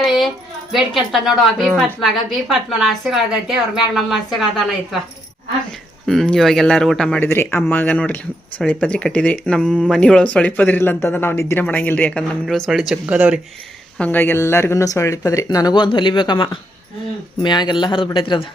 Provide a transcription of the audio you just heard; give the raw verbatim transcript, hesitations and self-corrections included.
ಬೇಡ್ಕೆಂತ ನೋಡುವ ಬೀಫಾತ್ಮಾಗ ಬೀಫಾತ್ಮನ ಆಶೀರ್ವಾದ ಐತಿ, ಅವ್ರ ಮ್ಯಾಗ ನಮ್ಮ ಆಶೀರ್ವಾದನ ಐತ್ವ. ಹ್ಞೂ, ಇವಾಗ ಎಲ್ಲರೂ ಊಟ ಮಾಡಿದ್ರಿ. ಅಮ್ಮಾಗ ನೋಡ್ರಿ ಸೊಳ್ಳೆ ಪದ್ರಿ ಕಟ್ಟಿದ್ರಿ. ನಮ್ಮ ಮನೆಯೊಳಗೆ ಸೊಳ್ಳೆ ಪದ್ರಿ ಇಲ್ಲ ಅಂತಂದ್ರೆ ನಾವು ನಿದ್ದಿನ ಮಾಡಂಗಿಲ್ಲ ರೀ. ಯಾಕಂದ್ರೆ ನಮ್ಮ ಮನೆಯೊಳಗೆ ಸೊಳ್ಳೆ ಜಗ್ಗದವ್ರಿ. ಹಂಗಾಗಿ ಎಲ್ಲರಿಗೂ ಸೊಳ್ಳೆ ಪದ್ರಿ. ನನಗೂ ಒಂದು ಹೊಲಿಬೇಕಮ್ಮ, ಮ್ಯಾಗೆಲ್ಲ ಹರಿದು ಬಿಟ್ಟೈತ್ರಿ ಅದು.